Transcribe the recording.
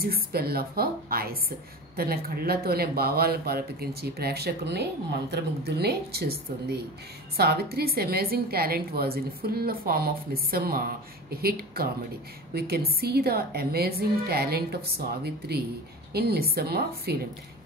Spell of her eyes. తన కళ్ళతోనే భావాలను పరపికించి ప్రేక్షకుల్ని మంత్రముగ్ధుల్ని చేస్తుంది. Savitri's amazing talent was in full form of Missamma, a hit comedy. We can see the amazing talent of Savitri in Missamma film.